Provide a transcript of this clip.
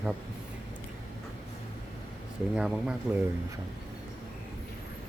ครับ สวยงามมาก ๆ เลยนะครับ